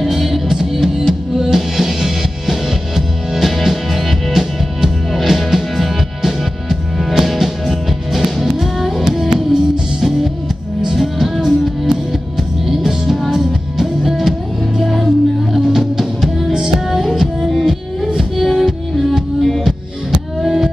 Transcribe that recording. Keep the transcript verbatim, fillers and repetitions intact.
Leave it to you. And I used to close my mind and I wanna try, but I got no answer. Can you feel me now? I